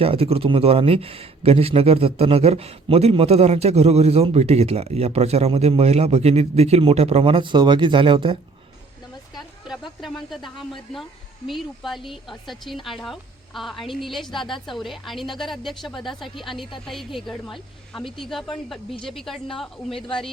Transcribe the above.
अधिकृत उमेदवारांनी गणेशनगर, दत्तनगर मधील मतदारांच्या घरोघरी जाऊन भेटी घेतल्या. या प्रचारामध्ये महिला भगिनी देखील मोठ्या प्रमाणात सहभागी झाल्या होत्या. नमस्कार. प्रभाग क्रमांक 10मधनं मी रुपाली सचिन आढाव आणि निलेश दादा चौरे आणि नगराध्यक्षपदासाठी अनिताताई घेगडमल, आम्ही तिघं पण BJPकडनं उमेदवारी.